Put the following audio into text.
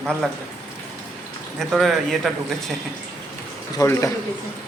ভাল লাগবে। ভেতরে ইয়েটা ঢুকেছে, ঝোলটা। ঢুকেছে।